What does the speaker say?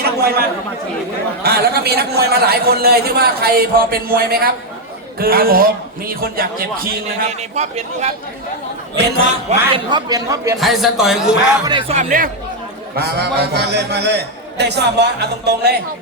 นักมวยมา แล้วก็มีนักมวยมาหลายคนเลยที่ว่าใครพอเป็นมวยไหมครับ คือ ครับผม มีคนอยากเจ็บคิงนะครับ นี่พ่อเปลี่ยนดูครับ เป็นพอมา เปลี่ยนพ่อเปลี่ยนพ่อเปลี่ยน ใครจะต่อยกู มาไม่ได้ซ้อมเนี่ย มามามามาเลยมาเลย ได้สอบบ่เอาตรงๆเลย